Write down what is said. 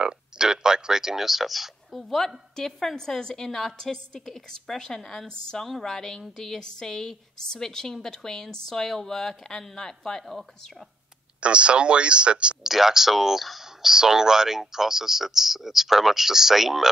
do it by creating new stuff. What differences in artistic expression and songwriting do you see switching between Soilwork and Night Flight Orchestra? In some ways, that's the actual songwriting process. It's pretty much the same.